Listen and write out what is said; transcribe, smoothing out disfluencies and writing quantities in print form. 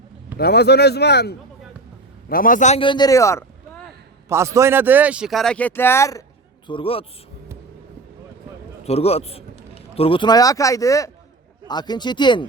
Ramazan Özman. Ramazan gönderiyor. Pasta oynadı. Şık hareketler. Turgut. Turgut. Turgut'un ayağı kaydı. Akın Çetin.